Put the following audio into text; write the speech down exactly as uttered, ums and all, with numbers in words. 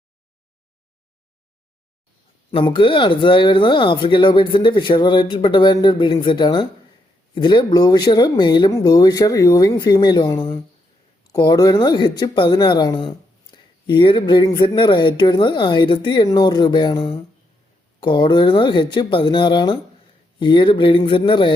നമുക്ക് അടുത്തതായി വരുന്നത് African love ബേഡ്സിന്റെ Fisher വെറൈറ്റിയിൽപ്പെട്ട band breeding സെറ്റാണ്. ഇതിൽ ബ്ലൂ ഫിഷർ മെയിലും ബ്ലൂ ഫിഷർ യൂവിങ് ഫീമെയിലുമാണ്. കോഡ് വരുന്നത് എച്ച് പതിനാറാണ്. ഈ ഒരു ബ്രീഡിംഗ് സെറ്റിന് റേറ്റ് വരുന്നത് ആയിരത്തി എണ്ണൂറ് രൂപയാണ്. കോഡ് വരുന്നത് എച്ച് പതിനാറാണ്. ഈ ഒരു ബ്രീഡിംഗ് സെറ്റിന്.